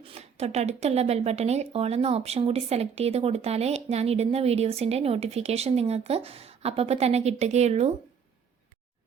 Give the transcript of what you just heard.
തൊട്ടടുത്തുള്ള ബെൽ ബട്ടണിൽ ഓൾ എന്ന ഓപ്ഷൻ കൂടി സെലക്ട് ചെയ്ത് കൊടുത്താലേ ഞാൻ ഇടുന്ന വീഡിയോസിന്റെ നോട്ടിഫിക്കേഷൻ നിങ്ങൾക്ക് അപ്പോൾ തന്നെ കിട്ടുകയുള്ളൂ.